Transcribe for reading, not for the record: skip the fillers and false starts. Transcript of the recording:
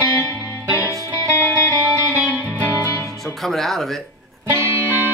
So coming out of it.